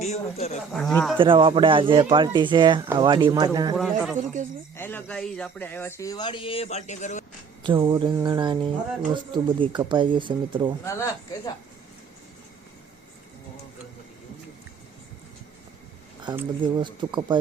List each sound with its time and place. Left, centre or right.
0.0 s speech: left
0.7 s speech: centre
1.2 s speech: right
3.8 s speech: centre; by 7.3 s left
7.6 s speech: centre
10.8 s speech: centre
16.2 s speech: centre